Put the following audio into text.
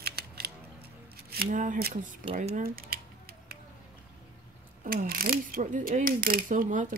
Now here comes Spryzen. I this alien's been so much.